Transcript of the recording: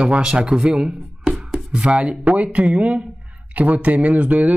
Eu vou achar que o V1 vale 8 e 1, que eu vou ter menos 2, 2,